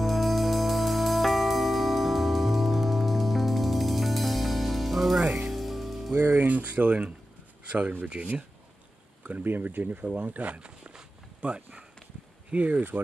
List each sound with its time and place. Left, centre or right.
0.0 s music: centre
6.4 s speech: right
8.2 s speech: right
9.4 s speech: right
10.6 s walk: right
12.4 s speech: right